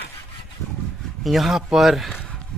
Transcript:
यहाँ पर।